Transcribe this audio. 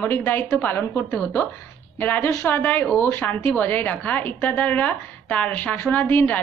সামরিক দায়িত্ব পালন করতে হতো। রাজস্ব আদায় ও শান্তি বজায় রাখা। ইকতাদাররা তার শাসনাধীন।